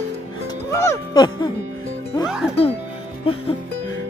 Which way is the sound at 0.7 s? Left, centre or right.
Centre.